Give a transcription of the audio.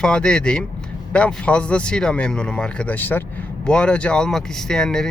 İfade edeyim. Ben fazlasıyla memnunum arkadaşlar. Bu aracı almak isteyenlerin